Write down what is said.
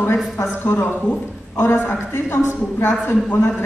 Sołectwa Skorochów oraz aktywną współpracę ponad